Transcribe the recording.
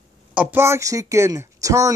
A box he can turn.